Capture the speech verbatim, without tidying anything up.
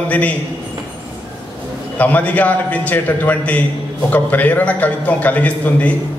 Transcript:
మందిని తమదిగా అనిపించేటటువంటి ఒక ప్రేరణ కవిత్వం కలిగిస్తుంది.